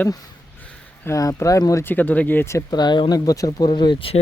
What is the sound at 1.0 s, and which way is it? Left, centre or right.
Speech, left.